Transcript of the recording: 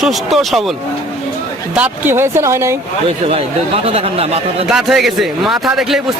সুস্থ সবল। দাঁত কি হয়েছে না হয় নাই? হয়েছে ভাই, মাথা দেখান না, মাথা। দাঁত হয়ে গেছে, মাথা দেখলেই বুঝতে।